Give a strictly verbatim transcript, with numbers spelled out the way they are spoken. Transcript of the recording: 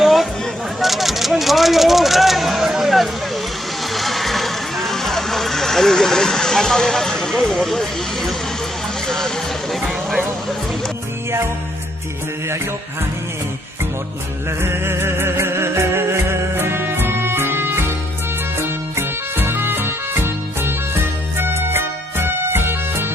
เดียวที่เหลือยกให้ หมดเลย